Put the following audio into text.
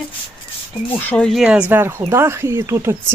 Тому що є зверху дах і тут оці.